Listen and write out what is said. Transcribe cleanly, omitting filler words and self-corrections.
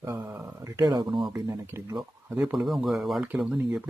retired ஆகணும் அப்படின்னு நினைக்கிறீங்களோ, அதே போலவே உங்கள் வாழ்க்கையில் வந்து நீங்கள் எப்படி